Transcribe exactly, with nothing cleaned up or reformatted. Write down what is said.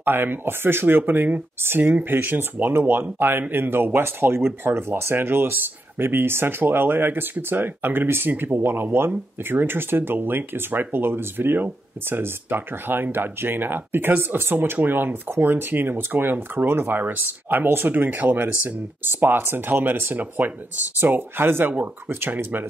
I'm officially opening seeing patients one-to-one. I'm in the West Hollywood part of Los Angeles, maybe central L A, I guess you could say. I'm gonna be seeing people one-on-one. If you're interested, the link is right below this video. It says D R Hein dot jane app. Because of so much going on with quarantine and what's going on with coronavirus, I'm also doing telemedicine spots and telemedicine appointments. So how does that work with Chinese medicine?